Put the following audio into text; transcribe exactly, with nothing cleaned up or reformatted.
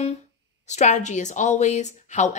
Strategy as always. However,